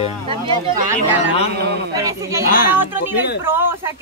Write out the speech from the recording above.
También yo Pero si ya llega a otro nivel pro, o sea.